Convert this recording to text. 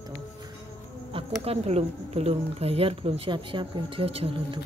Aku kan belum bayar, belum siap-siap ya, dia jalan dulu.